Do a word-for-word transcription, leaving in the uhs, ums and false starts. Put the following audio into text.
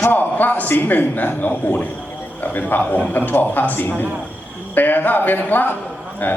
ชอบพระสิงห์หนึ่งนะหลวงปู่เนี่ยเป็นพระองค์ท่านชอบพระสิงห์หนึ่งแต่ถ้าเป็นพระ